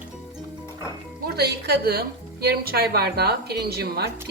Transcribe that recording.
Burada yıkadığım yarım çay bardağı pirincim var.